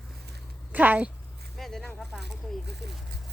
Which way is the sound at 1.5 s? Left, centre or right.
Centre.